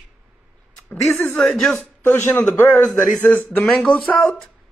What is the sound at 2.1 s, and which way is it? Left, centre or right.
Speech, left.